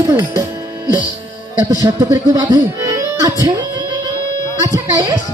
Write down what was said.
তো। ইস, এত শক্ত করে কেউ বাঁধে? আচ্ছা আচ্ছা কায়েস।